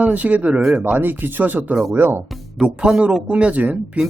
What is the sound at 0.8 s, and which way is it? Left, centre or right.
Speech, right.